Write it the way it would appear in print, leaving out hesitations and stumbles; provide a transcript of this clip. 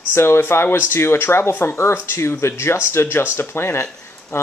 So if I was to travel from Earth to the Justa Planet,